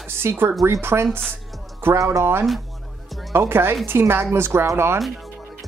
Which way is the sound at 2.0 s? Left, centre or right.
Right.